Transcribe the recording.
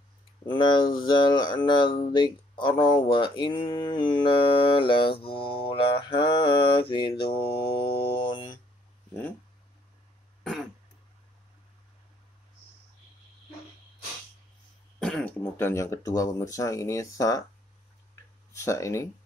nazzalna dzikra wa inna lahu lahafizun. Kemudian yang kedua pemirsa, ini sa ini.